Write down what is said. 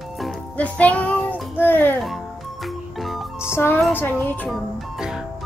The songs on YouTube.